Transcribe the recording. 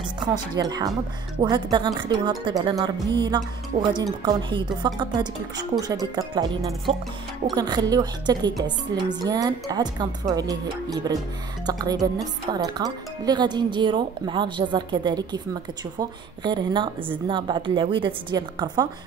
Tranche ديال الحامض، وهكذا غنخليوها طيب على نار مهيله، وغادي نبقاو نحيدو فقط هذيك الكشكوشه اللي كطلع لينا الفوق، وكنخليوه حتى كيتعسل مزيان عاد كنطفو عليه يبرد. تقريبا نفس الطريقة اللي غادي نديرو مع الجزر كذلك كيف ما كتشوفوا، غير هنا زدنا بعض العويدات ديال القرفه.